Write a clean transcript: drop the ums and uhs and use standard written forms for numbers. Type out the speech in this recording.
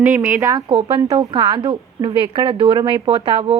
నీ మీద కోపంతో కాదు, నువ్వెక్కడ దూరమైపోతావో.